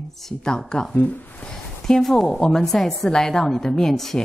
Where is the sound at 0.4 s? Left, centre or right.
Centre.